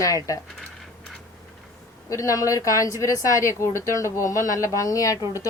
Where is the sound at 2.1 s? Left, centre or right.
Left.